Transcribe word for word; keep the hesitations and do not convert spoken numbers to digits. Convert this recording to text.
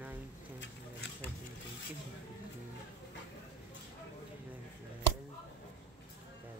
Nine, ten, eleven, twelve, thirteen, fourteen, fifteen, sixteen, nine, eleven, twelve.